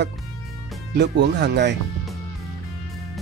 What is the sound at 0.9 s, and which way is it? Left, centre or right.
Speech, right.